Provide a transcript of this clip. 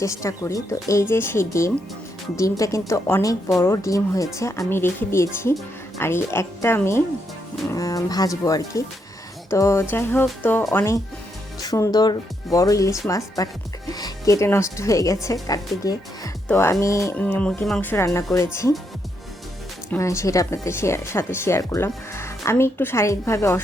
চেষ্টা করি। তো এই যে সেই ডিমটা কিন্তু অনেক বড় ডিম হয়েছে, আমি রেখে দিয়েছি। আর এই একটা আমি ভাজবো আর কি। তো যাই হোক, তো অনেক সুন্দর বড় ইলিশ মাছ, বাট কেটে নষ্ট হয়ে গেছে কাটতে গিয়ে। তো আমি মুরগি মাংস রান্না করেছি, সেটা আপনাদের সাথে শেয়ার করলাম। আমি একটু শারীরিকভাবে।